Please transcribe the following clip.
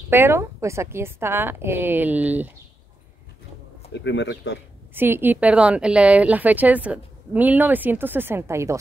Pero pues aquí está el primer rector. Sí, y perdón, la fecha es 1962.